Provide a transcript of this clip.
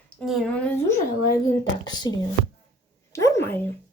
Ні, ну не дуже, але він так сильно. Нормально.